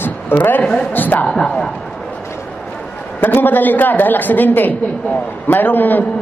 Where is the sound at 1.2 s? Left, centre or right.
Centre.